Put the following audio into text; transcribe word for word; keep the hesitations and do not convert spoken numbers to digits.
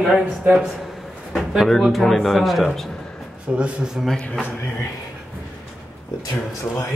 Nine steps. one hundred twenty-nine steps. So this is the mechanism here that turns the light.